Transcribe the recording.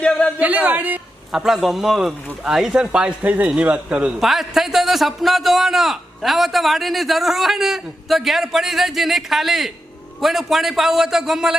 પેલી વાડી. આપણા ગામમાં આવી છે ને, પાસ થઈ છે એની વાત કરું છું. પાસ થઈ તો સપના જોવાનો. ના હોય તો વાડીની જરૂર હોય ને તો ઘેર પડી જાય જેની ખાલી. કોઈનું પાણી પાવું હોય તો ગામમાં.